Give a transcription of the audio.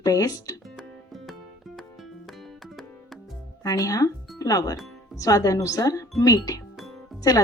Paste आणि हा flower, स्वादानुसार मीठ. चला.